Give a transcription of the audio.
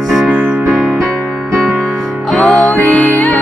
Oh,